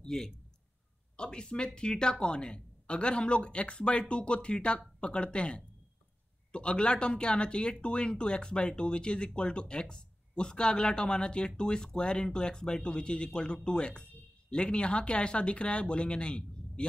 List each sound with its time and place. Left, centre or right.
0.0 s a man's voice: centre